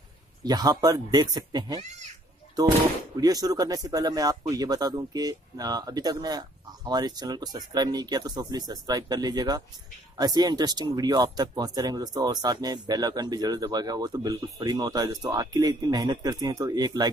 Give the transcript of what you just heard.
यहाँ पर देख सकते हैं। तो वीडियो शुरू करने से पहले मैं आपको ये बता दूं कि अभी तक ने हमारे चैनल को सब्सक्राइब नहीं किया तो so please subscribe कर लीजिएगा। ऐसे ही इंटरेस्टिंग वीडियो आप तक पहुंचते रहेंगे दोस्तों। और साथ में बेल आइकन भी जरूर दबाएगा, वो तो बिल्कुल फ्री में होता है दोस्तों। आपके लिए इतनी मेहनत करती हैं तो एक लाइक।